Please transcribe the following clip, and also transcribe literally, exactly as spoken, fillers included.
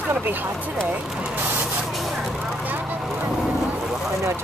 It's gonna be hot today. I know.